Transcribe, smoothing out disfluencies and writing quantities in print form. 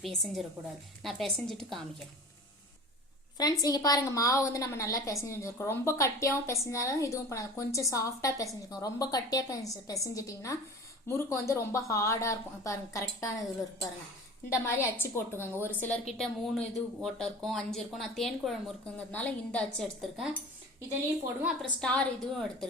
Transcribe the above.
பிசைஞ்சிடக்கூடாது. நான் பிசைஞ்சிட்டு காமிக்கிறேன். ஃப்ரெண்ட்ஸ், இங்கே பாருங்கள், மாவு வந்து நம்ம நல்லா பிசைஞ்சு வச்சிருக்கோம். ரொம்ப கட்டியாகவும் பிசைஞ்சாலும் இதுவும் பண்ணாது, கொஞ்சம் சாஃப்டாக பிசைஞ்சுக்கோங்க. ரொம்ப கட்டியாக பிசைஞ்சிட்டிங்கன்னா முறுக்கு வந்து ரொம்ப ஹார்டாக இருக்கும். பாருங்கள், கரெக்டான இதில் இருக்கு பாருங்கள். இந்த மாதிரி அச்சு போட்டுக்கோங்க. ஒரு சிலர்கிட்ட 3 இது ஓட்டை இருக்கும், 5 இருக்கும். நான் தேன் குழல் முறுக்குங்கிறதுனால இந்த அச்சு எடுத்திருக்கேன். இதுலேயும் போடுவோம். அப்புறம் ஸ்டார் இதுவும் எடுத்திருக்கேன்.